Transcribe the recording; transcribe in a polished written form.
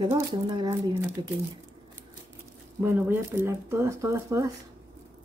Dos, una grande y una pequeña. Bueno, voy a pelar todas, todas, todas.